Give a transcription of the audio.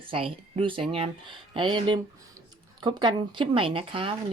ใส่ดูสวยงาม แล้วอย่าลืม พบกันคลิปใหม่นะคะ